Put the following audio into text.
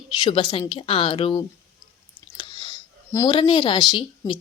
ಶುಭ ಸಂಖ್ಯೆ 6. ಮೂರನೇ ರಾಶಿ.